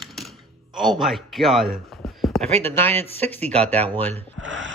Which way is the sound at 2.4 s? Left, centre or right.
Right.